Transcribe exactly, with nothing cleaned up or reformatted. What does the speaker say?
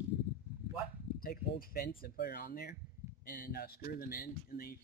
What? Take old fence and put it on there, and uh, screw them in, and then you